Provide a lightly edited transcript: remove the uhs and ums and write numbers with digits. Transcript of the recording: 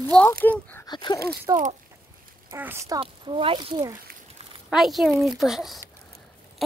Walking, I couldn't stop. And I stopped right here. Right here in these bushes.